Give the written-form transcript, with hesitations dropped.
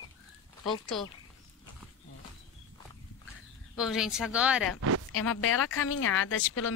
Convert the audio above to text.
Voltou. Bom, gente, agora é uma bela caminhada de pelo